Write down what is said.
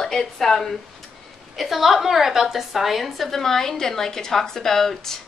It's a lot more about the science of the mind, and like it talks about